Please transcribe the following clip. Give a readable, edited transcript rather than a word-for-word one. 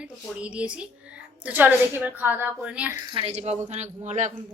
তো পরিয়ে দিয়েছি। তো চলো দেখি এবার খাওয়া দাওয়া করে নিই। আর এই যে বাবু এখানে ঘুমালো এখন।